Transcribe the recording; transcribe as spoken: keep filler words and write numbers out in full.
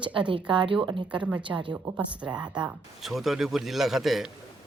અધિકારીઓ અને કર્મચારીઓ ઉપસ્થિત રહ્યા હતા. છોટાઉદેપુર જિલ્લા ખાતે.